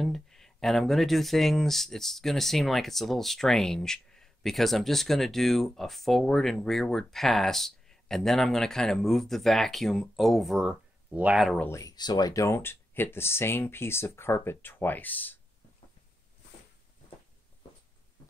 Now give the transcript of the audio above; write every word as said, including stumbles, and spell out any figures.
And I'm gonna do things, it's gonna seem like it's a little strange, because I'm just gonna do a forward and rearward pass, and then I'm gonna kinda move the vacuum over laterally so I don't hit the same piece of carpet twice.